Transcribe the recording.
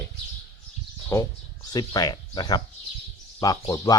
2568 นะครับ ปรากฏว่า